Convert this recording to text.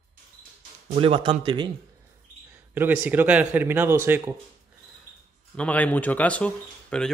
Huele bastante bien. Creo que sí, creo que es el germinado seco. No me hagáis mucho caso, pero yo